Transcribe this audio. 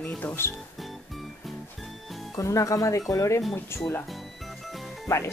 Bonitos. Con una gama de colores muy chula. Vale,